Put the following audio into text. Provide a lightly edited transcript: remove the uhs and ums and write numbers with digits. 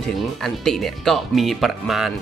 ถึง ulti เนี่ยก็มีประมาณ